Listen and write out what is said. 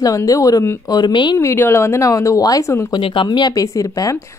வந்து ஒரு மெயின் வீடியோவில் வந்து நான் வந்து வாய்ஸ் வந்து கொஞ்சம் கம்மியாக பேசியிருப்பேன்.